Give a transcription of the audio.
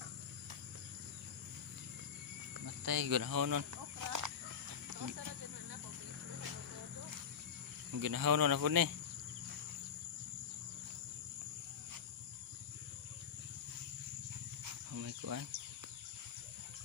Matay gunahonon. Gunahonon na po ni. Oh, may kuan.